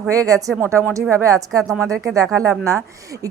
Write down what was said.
হয়ে গেছে মোটামুটিভাবে, আজকে আর তোমাদেরকে দেখালাম না।